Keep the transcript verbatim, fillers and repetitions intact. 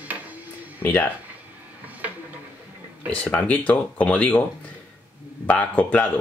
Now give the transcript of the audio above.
Mirad, ese manguito, como digo, va acoplado.